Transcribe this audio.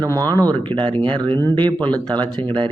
ஒரு கிடாரிங்க. ரெண்டே பல்லு தலைச்சங்கிடாரி.